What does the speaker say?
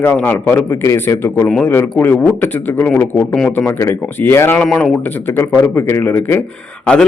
நாள் பருப்பு கீரையை சேர்த்துக்கொள்ளும் போது இதில் இருக்கக்கூடிய ஊட்டச்சத்துக்கள் உங்களுக்கு ஒட்டுமொத்தமாக கிடைக்கும். ஏராளமான ஊட்டச்சத்துக்கள் பருப்பு கீரையில் இருக்குது. அதில்.